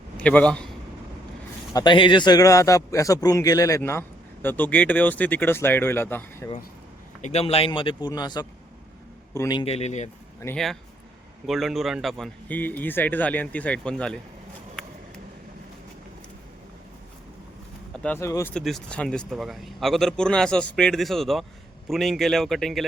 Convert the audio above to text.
हे बघा, आता हे जे सगळं आता असं प्रून केलेलं आहेत ना, तर तो गेट व्यवस्थित इकडं स्लाईड होईल आता. हे बघा, एकदम लाईनमध्ये पूर्ण असं प्रुनिंग केलेली आहेत. आणि ह्या गोल्डन डुरांटा पण ही ही साईड झाली आणि ती साईड पण झाली. आता असं व्यवस्थित दिसतं, छान दिसतं बघा. अगोदर पूर्ण असं स्प्रेड दिसत होतं, प्रुनिंग केल्यावर, कटिंग केल्या.